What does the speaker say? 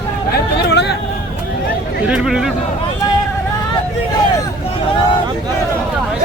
ಇರಿ ಬಿಡಿ, ಇರಿ.